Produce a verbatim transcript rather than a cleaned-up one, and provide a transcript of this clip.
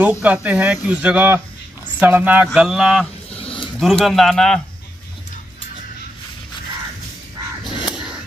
लोग कहते हैं कि उस जगह सड़ना, गलना, दुर्गंध आना।